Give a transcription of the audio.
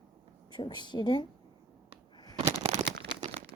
Çok şirin.